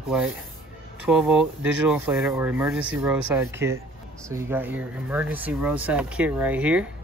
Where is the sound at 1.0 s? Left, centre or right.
Centre.